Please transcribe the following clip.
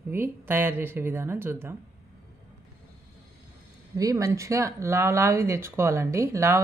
ఇవి తయారు చేసే విధానం చూద్దాం. ఇవి మంచిగా లావి తెచ్చుకోవాలండి. లావు.